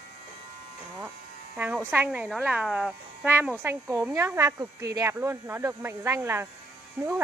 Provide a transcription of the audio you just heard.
Đó. Hoàng hậu xanh này nó là hoa màu xanh cốm nhá, hoa cực kỳ đẹp luôn, nó được mệnh danh là nữ.